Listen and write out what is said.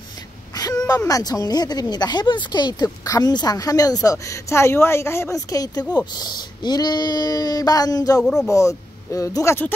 한 번만 정리해드립니다. 헤븐스케이트 감상하면서, 자, 요 아이가 헤븐스케이트고 일반적으로 뭐 누가 좋다.